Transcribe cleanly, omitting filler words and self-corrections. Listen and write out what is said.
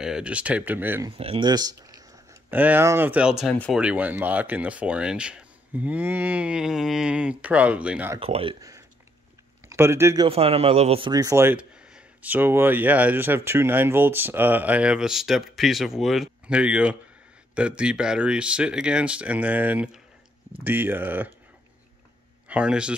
I just taped them in. And this, I don't know if the L1040 went Mach in the 4-inch. Probably not quite. But it did go fine on my level 3 flight. So yeah, I just have two 9 volts. I have a stepped piece of wood. There you go. That the batteries sit against, and then the harness is